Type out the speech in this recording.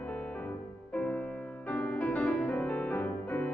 (no speech)